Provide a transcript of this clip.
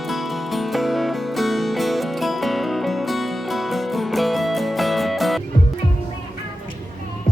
(no speech)